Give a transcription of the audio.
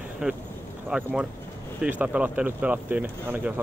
Nyt aikamoinen tiistai pelattiin ja nyt pelattiin, niin ainakin on.